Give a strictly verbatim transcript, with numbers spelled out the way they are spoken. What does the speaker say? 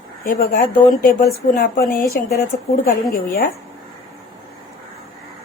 हे बघा, दोन टेबल स्पून आपण हे शेंगदाण्याचं कूट घालून घेऊया.